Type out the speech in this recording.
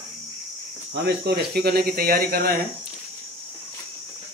हम इसको रेस्क्यू करने की तैयारी कर रहे हैं।